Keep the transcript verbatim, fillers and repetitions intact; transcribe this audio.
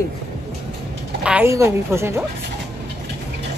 Are you gonna be pushing drugs?